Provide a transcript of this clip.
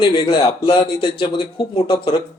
वेगळं आहे. आपला आणि त्यांच्यामध्ये खूप मोठा फरक.